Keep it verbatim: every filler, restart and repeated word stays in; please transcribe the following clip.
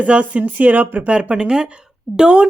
சின்சியராக ப்ரிப்பேர் பண்ணுங்கள். டோன்ட்.